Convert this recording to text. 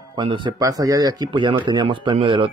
Cuando se pasa ya de aquí, pues ya no teníamos premio del otro.